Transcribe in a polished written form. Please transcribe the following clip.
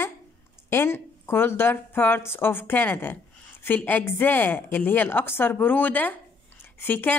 In colder parts of Canada، في الأجزاء اللي هي الأكثر برودة في كندا.